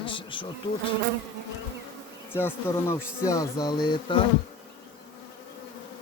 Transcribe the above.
Що тут? Ця сторона вся залита.